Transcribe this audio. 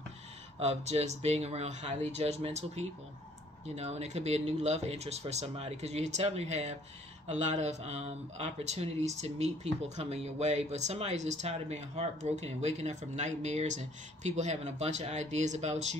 Of just being around highly judgmental people, you know, and it could be a new love interest for somebody, because you definitely have a lot of opportunities to meet people coming your way, but somebody's just tired of being heartbroken and waking up from nightmares and people having a bunch of ideas about you.